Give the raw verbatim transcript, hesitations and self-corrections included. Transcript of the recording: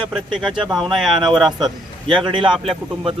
प्रत्येकाच्या भावना या अनावर असतात. या घडीला आपल्या कुटुंबातला.